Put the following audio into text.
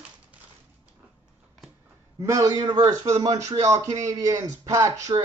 Metal Universe for the Montreal Canadiens, Patrick.